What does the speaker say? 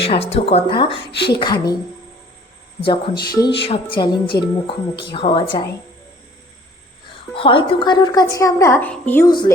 সার্থকতা সেখানেই, যখন সেই সব চ্যালেঞ্জের মুখোমুখি হওয়া যায়। হয়তো কারোর কাছে আমরা ইউজলেস।